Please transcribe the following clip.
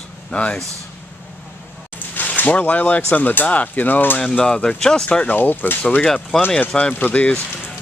Nice. More lilacs on the dock, you know, and they're just starting to open, so we got plenty of time for these.